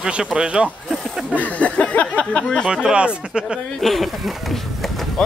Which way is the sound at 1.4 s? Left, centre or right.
Left.